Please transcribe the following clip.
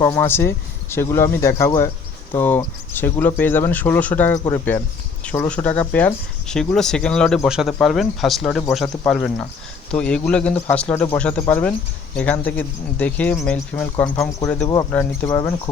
কম আছে, সেগুলো আমি দেখাবো। তো সেগুলো পেয়ে যাবেন 1600 টাকা করে পেয়ার, 1600 টাকা পেয়ার। সেগুলো সেকেন্ড লটে বসাতে পারবেন, ফার্স্ট লটে বসাতে পারবেন না। তো এগুলো কিন্তু ফার্স্ট লটে বসাতে পারবেন। এখান থেকে দেখে male female confirm করে দেবো, আপনারা নিতে পারবেন। খুব।